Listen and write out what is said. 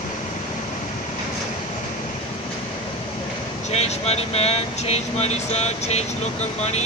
Change money, man. Change money, sir. Change local money.